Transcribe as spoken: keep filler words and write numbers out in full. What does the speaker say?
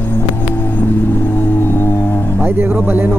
भाई देख रहे हो बलेनो।